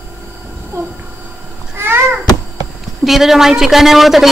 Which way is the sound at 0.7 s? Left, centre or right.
Right.